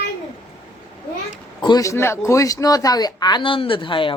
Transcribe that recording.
ખુશ નો થાવે, આનંદ થાય.